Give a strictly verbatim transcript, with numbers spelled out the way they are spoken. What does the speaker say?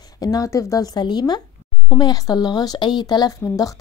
انها تفضل سليمة وما يحصل لهاش اي تلف من ضغط.